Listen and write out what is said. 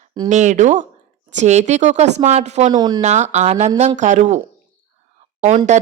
నేడు చేతికొక smart phone ఉన్న ఆనందం కరువు. ఒంటరి.